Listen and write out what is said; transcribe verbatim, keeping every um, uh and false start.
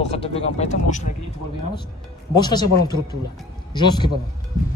Sayohatda bo'lgan paytda mashinaga e'tibor beramiz. Boshqacha balon turibdi ular. Жесткий balon.